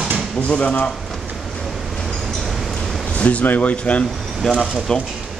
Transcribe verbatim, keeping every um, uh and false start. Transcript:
Bonjour Bernard. This is my right hand, Bernard Chaton.